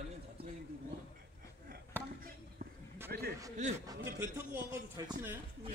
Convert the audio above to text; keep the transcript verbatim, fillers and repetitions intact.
자체가 힘들구나. 근데 배 타고 와가지고 잘 치네.